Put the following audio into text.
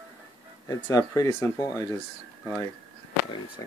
It's pretty simple. I just like, wait a second.